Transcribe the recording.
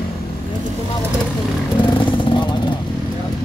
Ja to malo.